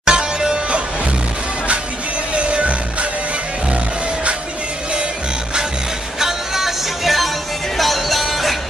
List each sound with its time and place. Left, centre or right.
0.0 s music: centre
2.3 s music: right
6.1 s music: centre